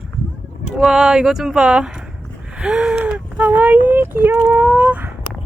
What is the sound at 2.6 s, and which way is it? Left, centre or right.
Gasp, centre.